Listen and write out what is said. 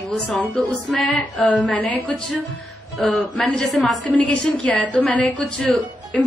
वो सॉन्ग, तो उसमें मैंने जैसे मास कम्युनिकेशन किया है तो मैंने कुछ।